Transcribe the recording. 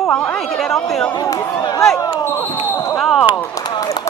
I ain't get that off film. Wait. No.